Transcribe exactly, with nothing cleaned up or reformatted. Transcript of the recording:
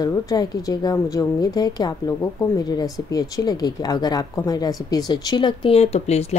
ज़रूर ट्राई कीजिएगा। मुझे उम्मीद है कि आप लोगों को मेरी रेसिपी अच्छी लगेगी। अगर आपको हमारी रेसिपीज़ अच्छी लगती हैं तो प्लीज़।